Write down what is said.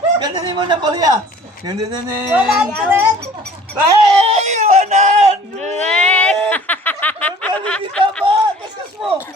Ganunin mo na, Polya. Ganunin. 100! Ay! 100! Ang galing ni Taba! Kaskas mo!